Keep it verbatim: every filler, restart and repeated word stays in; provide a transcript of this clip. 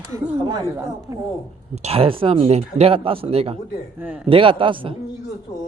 가만히 있어갖고 잘했어, 어머니. 내가 땄어, 내가. 못해. 네. 내가 땄어. 못 익었어.